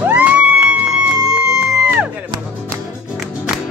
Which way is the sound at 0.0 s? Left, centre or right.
Centre.